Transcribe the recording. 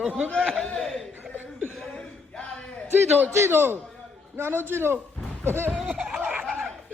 ကြည့်တော့ကြည့်တော့ငါတို့ကြည့်တော့။